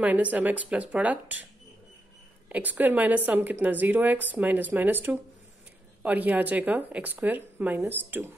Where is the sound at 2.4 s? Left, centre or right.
Right.